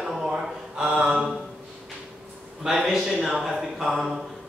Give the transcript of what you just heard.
No more. My mission now has become